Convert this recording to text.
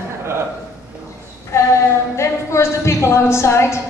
Then, of course, the people outside.